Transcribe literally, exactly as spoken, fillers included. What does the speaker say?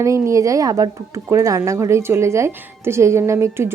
নিয়ে যাই, আবার টুকটুক করে রান্নাঘরেই চলে যাই। তো সেই জন্য আমি একটু।